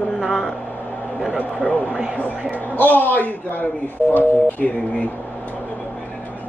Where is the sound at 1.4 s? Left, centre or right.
Left.